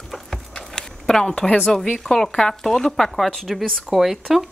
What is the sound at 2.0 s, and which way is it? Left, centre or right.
Speech, centre.